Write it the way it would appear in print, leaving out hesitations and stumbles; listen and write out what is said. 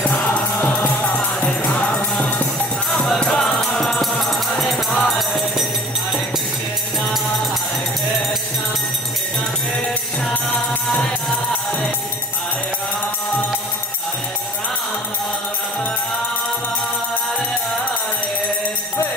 Rama, Hare Rama, Rama Rama, Hare Hare, Hare Krishna, Hare Krishna, Krishna Krishna, Hare Hare, Hare Rama, Hare Rama, Rama Rama, Hare Hare.